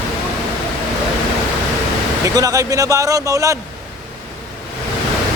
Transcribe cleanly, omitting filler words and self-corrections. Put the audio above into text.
Di ko na kayo binabaron, maulan.